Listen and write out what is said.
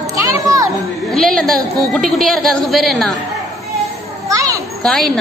இல்லை இல்லை, இந்த குட்டி குட்டியாக இருக்கு, அதுக்கு பேர் என்ன? காயின்.